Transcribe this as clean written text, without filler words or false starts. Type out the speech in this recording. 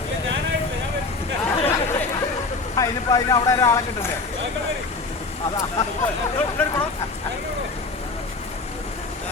അതിനിപ്പോ അതിന് അവിടെ ഒരാളെ കിട്ടണ്ടേ? അതാ.